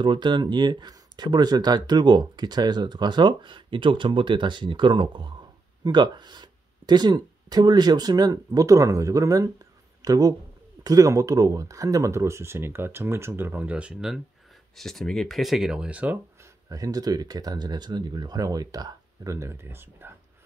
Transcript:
들어올 때는 이 태블릿을 다 들고 기차에서 가서 이쪽 전봇대에 다시 걸어놓고, 그러니까 대신 태블릿이 없으면 못 들어가는 거죠. 그러면 결국 두 대가 못 들어오고 한 대만 들어올 수 있으니까 정면 충돌을 방지할 수 있는 시스템이 이게 폐색이라고 해서 현재도 이렇게 단전에서는 이걸 활용하고 있다. 이런 내용이 되겠습니다.